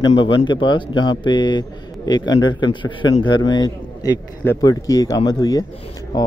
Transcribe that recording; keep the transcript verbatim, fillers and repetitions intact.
Number one के पास, जहाँ पे एक अंडर कंस्ट्रक्शन घर में एक लेपर्ड की एक आमद हुई है। और।